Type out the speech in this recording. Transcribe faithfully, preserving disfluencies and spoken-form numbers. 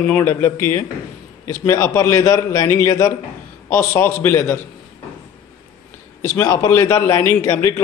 लोगों ने डेवलप की है। इसमें अपर leather, lining leather और सॉक्स भी लेदर। इसमें अपर leather, lining, cambric.